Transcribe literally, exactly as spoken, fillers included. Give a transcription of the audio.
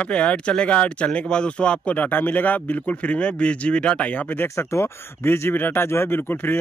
पे ऐड चलेगा, ऐड चलने के बाद दोस्तों आपको डाटा मिलेगा बिल्कुल फ्री में बीस G B data. यहाँ पे देख सकते हो बीस G B data जो है बिल्कुल फ्री।